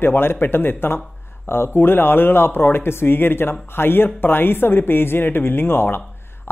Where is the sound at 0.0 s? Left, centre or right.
Left.